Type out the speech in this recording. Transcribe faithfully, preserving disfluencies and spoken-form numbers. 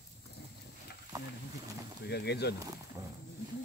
Kuya Quezon.